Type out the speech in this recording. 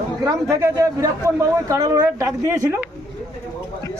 গ্রাম থেকে যে বীরাপ্পন বাবু কাড়া লড়াইয়ের ডাক দিয়েছিল।